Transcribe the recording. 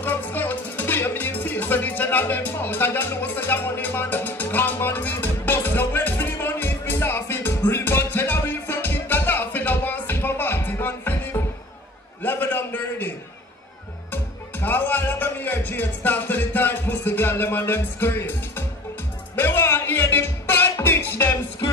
Come scout, be a mean face and each and them mouth, and you know say your money man. Come on, we bust your way for the money if we have it. Real bad general real from King Gaddafi, now want see poverty man Philip. Level down the ready. Cause while I come here, GH start to the tight pussy girl them and them scream. Me want hear the bad bitch them scream.